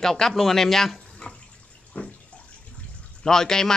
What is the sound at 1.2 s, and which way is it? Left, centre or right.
Water, left.